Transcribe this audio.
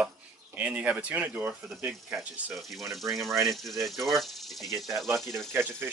And you have a tuna door for the big catches. So if you want to bring them right into that door, if you get that lucky to catch a fish